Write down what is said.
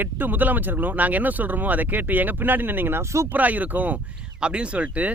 8 முதலமைச்சர்களும் நாங்கள் என்ன சொல்கிறோமோ அதை கேட்டு எங்கள் பின்னாடி நின்னீங்கன்னா சூப்பராக இருக்கும் அப்படின்னு சொல்லிட்டு.